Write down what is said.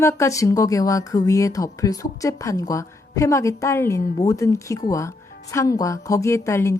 회막과 증거궤와 그 위에 덮을 속죄판과 회막에 딸린 모든 기구와 상과 거기에 딸린